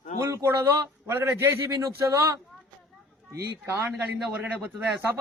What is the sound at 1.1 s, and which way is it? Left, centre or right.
A man's voice, right.